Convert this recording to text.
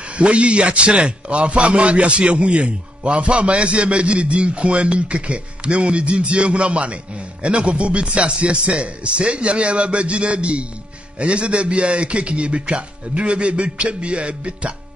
Wayi yɛ akyerɛ ama wiase ahu yɛn. Wamfa amma yɛn sɛ yɛmmɛgye ne din nko anim kɛkɛ, na mmom ne din nti yɛnhunu amane. Ɛnna nkurɔfoɔ bi te aseɛ sɛ, sɛ Nyame a yɛba bɛgye no adie yi, ɛnyɛ sɛ da biara yɛ cake ne yɛbɛtwa, ɛduru baabi a yɛbɛtwa bi a ɛbeta.